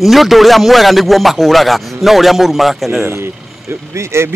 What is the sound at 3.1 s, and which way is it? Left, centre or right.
Speech, right.